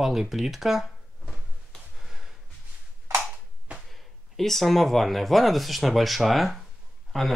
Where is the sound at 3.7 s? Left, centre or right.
Right.